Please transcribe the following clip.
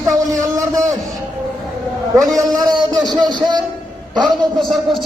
অলি আল্লাহর দেশ, অলি আল্লাহর দেশে এসে ধর্ম প্রচার করছে।